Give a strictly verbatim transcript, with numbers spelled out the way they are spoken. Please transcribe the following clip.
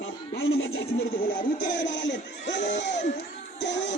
বারো নম্বর জার্সি পরিহিত খেলোয়াড় উঁচু করে বাড়ালেন এবং।